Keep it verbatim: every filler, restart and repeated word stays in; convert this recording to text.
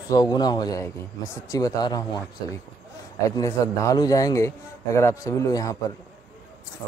सौ गुना हो जाएगी। मैं सच्ची बता रहा हूँ आप सभी को। इतने श्रद्धालु जाएंगे अगर आप सभी लोग यहाँ पर।